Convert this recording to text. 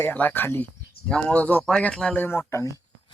याला खाली, त्यामुळं झोपा घेतला लय मोठा मी.